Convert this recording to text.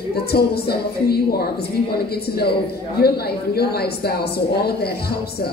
The total sum of who you are, because we want to get to know your life and your lifestyle, so all of that helps us.